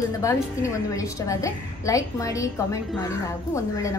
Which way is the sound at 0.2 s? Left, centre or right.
Centre.